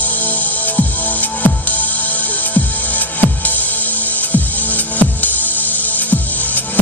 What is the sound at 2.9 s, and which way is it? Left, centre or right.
Music, left.